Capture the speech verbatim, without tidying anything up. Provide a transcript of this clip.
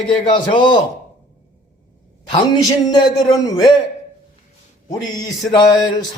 가서 당신네들은 왜 우리 이스라엘